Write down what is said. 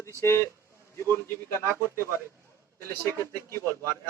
যদি সে জীবন জীবিকা না করতে পারে তাহলে সেক্ষেত্রে কি বলবো? আর।